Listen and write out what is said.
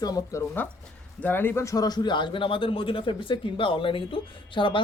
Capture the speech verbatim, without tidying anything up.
চমৎকার ওড়না। যারা নিবেন সরাসরি আসবেন আমাদের মদিনা ফেব্রিক্সে, কিংবা অনলাইনে কিন্তু সারা।